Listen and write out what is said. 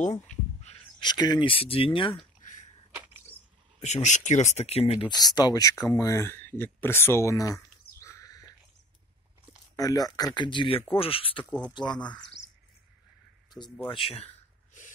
Шкіряні сидіння. Причому шкіра з такими йдуть вставочками, як пресована а-ля крокодилья кожа, щось такого плана. Хтось бачить.